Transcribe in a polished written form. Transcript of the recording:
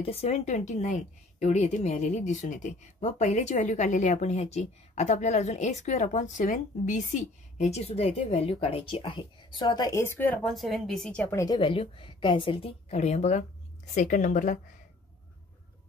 इथे 729 एवढी येथे मिळालेली दिसून येते. व पहिल्याची व्हॅल्यू काढलेली आहे आपण ह्याची. आता आपल्याला अजून a square upon 7 bc ह्याची सुद्धा इथे व्हॅल्यू काढायची आहे. सो आता a square upon 7 BCची आपण इथे व्हॅल्यू काय असेल ती काढूया. बघा, सेकंड नंबरला.